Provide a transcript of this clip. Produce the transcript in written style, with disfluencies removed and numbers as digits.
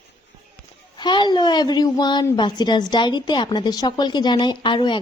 Hello everyone, বাসিরাজ ডায়েরিতে আপনাদের সকলকে জানাই আরও।